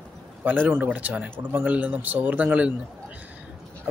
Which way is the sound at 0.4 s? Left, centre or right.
Right.